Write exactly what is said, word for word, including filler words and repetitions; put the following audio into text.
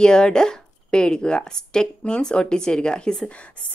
Feared പേടിക്കുക. Stuck means ഒട്ടിച്ചേരുക. His.